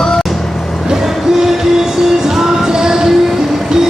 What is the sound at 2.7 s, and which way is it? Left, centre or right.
Train, right.